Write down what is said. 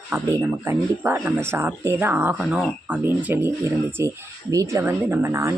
அப்படி நம்ம கண்டிப்பாக நம்ம சாப்பிட்டே தான் ஆகணும் அப்படின்னு சொல்லி இருந்துச்சு. வீட்டில் வந்து நம்ம நான்.